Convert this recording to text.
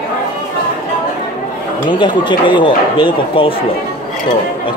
Nunca escuché que dijo, viene con coleslaw. So,